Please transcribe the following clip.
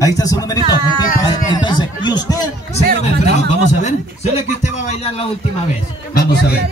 Ahí está su numerito. Entonces, y usted se lleva el premio. Vamos a ver. Solo que usted va a bailar la última vez. Vamos a ver.